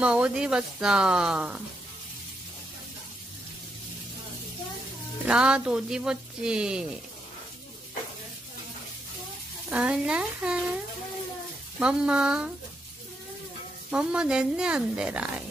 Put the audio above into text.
엄마 옷 입었어. 라도 옷 입었지. 알라하. 맘마. 맘마 냈네 안 돼, 라이.